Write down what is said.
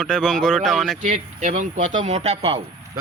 এবং গরুটা অনেক স্ট্রেট এবং কত মোটা পাও।